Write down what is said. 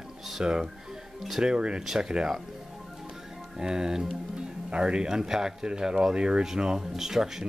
So today we're going to check it out. And I already unpacked it, had all the original instruction